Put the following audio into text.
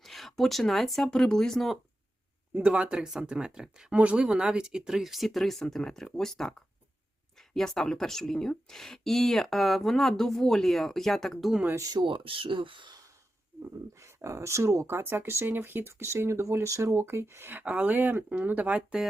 Починається приблизно 2-3 см. Можливо, навіть і 3, всі 3 см. Ось так. Я ставлю першу лінію. І вона доволі, я так думаю, що широка ця кишеня, вхід в кишеню доволі широкий. Але, ну, давайте.